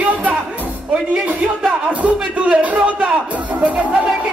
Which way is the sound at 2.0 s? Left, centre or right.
Right.